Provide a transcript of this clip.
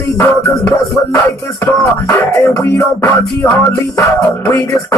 Girl, 'cause that's what life is for. And we don't party hardly, we just.